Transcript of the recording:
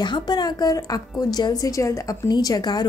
यहाँ पर आकर आपको जल्द से जल्द अपनी जगह।